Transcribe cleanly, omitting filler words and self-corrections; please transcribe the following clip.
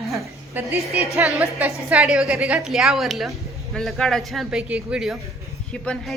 तर दिसते छान मस्त अशी साडी वगैरे घातली, आवरलं. म्हणलं काढा छानपैकी एक व्हिडिओ. ही पण आहे.